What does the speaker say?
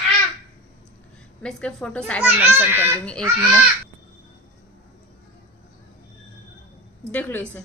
मैं इसके photo side में मेंशन कर दूंगी, एक मिनट देख लो इसे।